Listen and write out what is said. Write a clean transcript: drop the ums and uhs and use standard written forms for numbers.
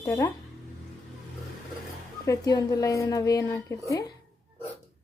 ಈ ಥರ ಪ್ರತಿಯೊಂದು ಲೈನು ನಾವೇನು ಹಾಕಿರ್ತೀವಿ.